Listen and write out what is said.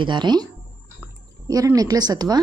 ಇದ್ದಾರೆ. ಎರಡು ನೆಕ್ಲೆಸ್ ಅಥವಾ.